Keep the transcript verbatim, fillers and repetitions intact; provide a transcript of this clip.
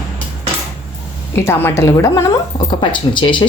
ఈ టమాటాలు కూడా మనము ఒక పచ్చిమిర్చి వేసేసి.